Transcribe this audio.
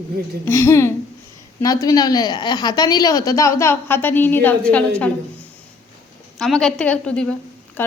না, তুমি না হাতা নিলে হতো। দাও দাও, হাতা নিয়ে নি, দাও, ছাড়ো ছাড়ো, আমাকে এর থেকে একটু দিবে।